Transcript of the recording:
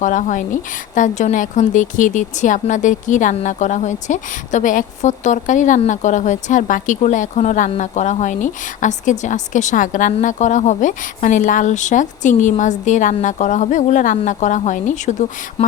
করা হয়নি, তার জন্য এখন দেখিয়ে দিচ্ছি আপনাদের কি রান্না করা হয়েছে। তবে এক ফত তরকারি রান্না করা হয়েছে, আর বাকিগুলো এখনও রান্না করা হয়নি। আজকে আজকে শাক রান্না করা হবে, মানে লাল শাক চিংড়ি মাছ দিয়ে রান্না করা হবে। ওগুলো রান্না করা হয়নি, শুধু।